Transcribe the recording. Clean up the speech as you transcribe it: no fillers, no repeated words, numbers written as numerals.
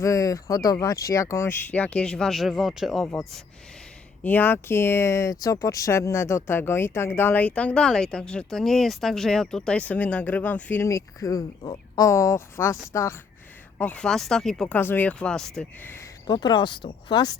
Wyhodować jakieś warzywo czy owoc. Jakie, co potrzebne do tego i tak dalej, i tak dalej. Także to nie jest tak, że ja tutaj sobie nagrywam filmik o chwastach i pokazuję chwasty. Po prostu chwasty.